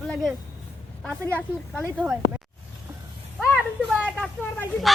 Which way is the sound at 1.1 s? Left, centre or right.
Centre.